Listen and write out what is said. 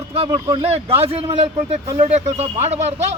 ಅರ್ಥ ಮಾಡ್ಕೊಂಡ್ಲಿ, ಗಾಜಿನ ಮನೇಲಿ ಕುಳಿತು ಕಲ್ಲೊಡೆಯೋ ಕೆಲಸ ಮಾಡಬಾರ್ದು.